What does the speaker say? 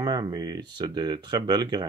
Mais c'est de très belles graines.